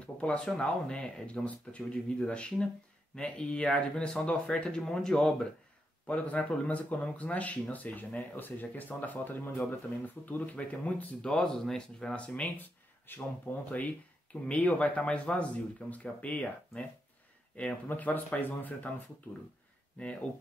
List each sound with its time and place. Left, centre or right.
0.0 s a sound: left
0.5 s speech: centre
4.6 s speech: centre
6.0 s speech: left
11.2 s speech: centre
12.5 s speech: left
17.8 s speech: left
20.0 s speech: left